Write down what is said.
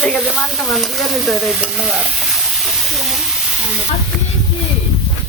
গেছে, মান সম্মান দিবেন, ধন্যবাদ।